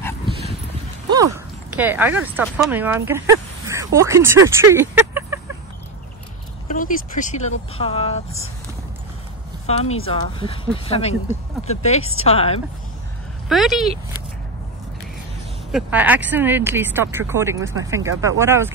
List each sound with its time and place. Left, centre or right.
1.1 s speech: centre
6.7 s speech: left
9.7 s speech: left
13.5 s speech: centre
15.7 s speech: centre